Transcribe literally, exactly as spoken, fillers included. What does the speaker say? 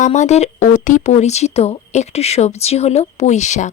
আমাদের অতি পরিচিত একটি সবজি হলো পুঁই শাক।